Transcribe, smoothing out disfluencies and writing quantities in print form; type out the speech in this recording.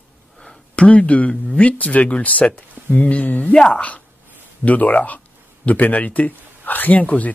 Plus de 8,7 milliards de dollars de pénalités rien qu'aux